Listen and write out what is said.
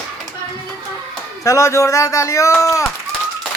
ચલો, જોરદાર તાલીઓ.